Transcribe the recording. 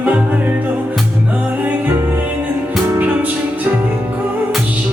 말도 너에게는 평생 듣고.